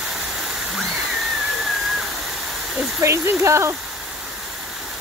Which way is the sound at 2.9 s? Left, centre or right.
Right.